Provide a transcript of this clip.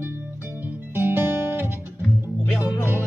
我不要。